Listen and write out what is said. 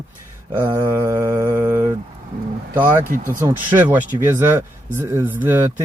Tak, i to są trzy właściwie z